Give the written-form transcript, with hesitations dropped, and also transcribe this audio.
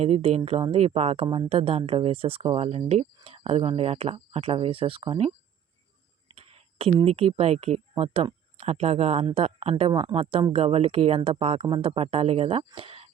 దేంట్లో ఉంది, ఈ పాకం అంతా దాంట్లో వేసేసుకోవాలండి. అదిగోండి అట్లా అట్లా వేసేసుకొని కిందికి పైకి మొత్తం అట్లాగా అంతా, అంటే మొత్తం గవ్వలకి అంత పాకం అంతా పట్టాలి కదా.